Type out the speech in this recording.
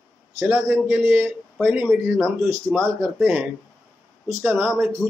शलाजन के लिए पहली मेडिसिन हम जो इस्तेमाल करते हैं उसका नाम है।